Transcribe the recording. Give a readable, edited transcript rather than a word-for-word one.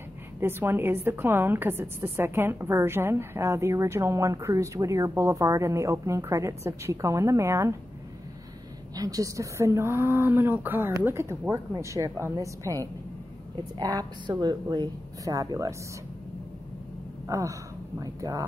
This one is the clone because it's the second version. The original one cruised Whittier Boulevard in the opening credits of Chico and the Man. And just a phenomenal car. Look at the workmanship on this paint. It's absolutely fabulous. Oh my God.